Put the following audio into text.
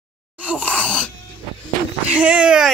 Here.